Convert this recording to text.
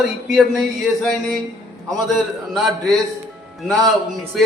EPF নেই, ESI নেই, আমাদের না ড্রেস না।